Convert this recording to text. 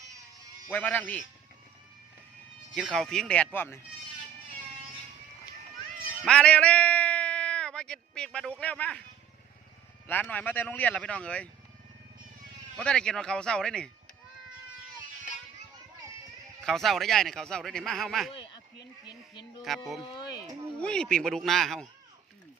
ไว้มาทางพี่ กินข้าวผิงแดดพร้อมนี่ มาเร็วเร็ว มากินปิ้งปลาดุกเร็วมา หลานน้อยมาแต่โรงเรียนล่ะพี่น้องเอ๋ย บ่ทันได้กินข้าวเช้าได้นี่ ข้าวเช้าได้ยายนี่ ข้าวเช้าได้นี่ มาเฮามา โอ้ย เอากิน กิน กินดู ครับผม อุ้ย ปิ้งปลาดุกนาเฮา